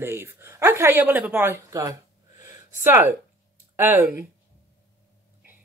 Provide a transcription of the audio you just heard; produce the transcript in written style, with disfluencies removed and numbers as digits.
Leave. Okay, yeah, whatever, bye, go. So,